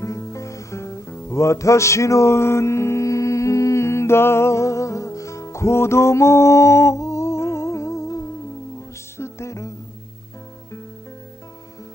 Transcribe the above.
私の産んだ子供を捨てる。